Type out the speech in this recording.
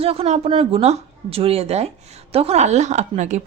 যখন আপনার গুনাহ ঝরিয়ে দেয়, তখন আল্লাহ আপনাকে।